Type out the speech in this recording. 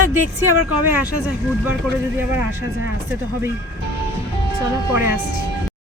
দেখছি আবার কবে আসা যায়, বুধবার করে যদি আবার আসা যায়, আসতে তো হবেই। চলো পরে আসছি।